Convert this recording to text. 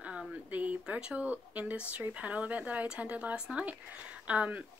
The virtual industry panel event that I attended last night.